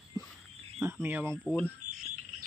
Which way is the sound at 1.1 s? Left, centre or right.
Right.